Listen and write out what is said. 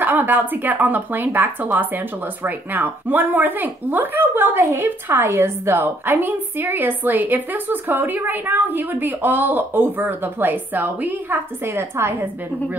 I'm about to get on the plane back to Los Angeles right now. One more thing. Look how well behaved Ty is though. I mean, seriously, if this was Cody right now, he would be all over the place. So we have to say that Ty has been